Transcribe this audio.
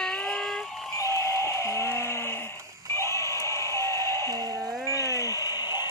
นี่เลย